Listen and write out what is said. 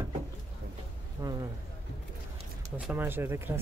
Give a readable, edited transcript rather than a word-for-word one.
Do'stlar, mana shu yerda.